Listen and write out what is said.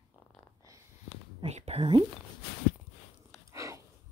Are you purring? Hi.